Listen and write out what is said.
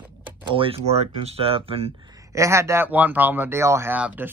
Always worked and stuff, and it had that one problem that they all have, the